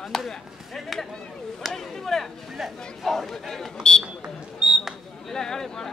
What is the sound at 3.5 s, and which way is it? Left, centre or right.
Speech, centre.